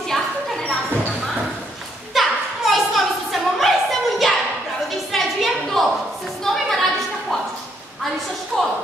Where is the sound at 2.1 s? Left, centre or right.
Centre.